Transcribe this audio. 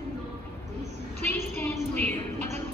Please stand clear of the